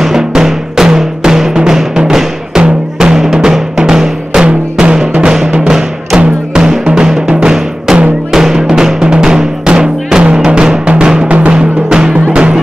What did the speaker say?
(no speech)